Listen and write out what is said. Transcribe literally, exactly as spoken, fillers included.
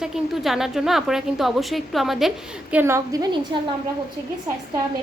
কিন্তু জানার জন্য আপনারা কিন্তু অবশ্যই একটু আমাদেরকে নক দিবেন। ইনশাল্লাহ আমরা হচ্ছে গিয়ে সাইজটা।